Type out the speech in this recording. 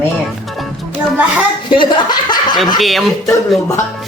แม่ Robux เติมเกม เติม Robux.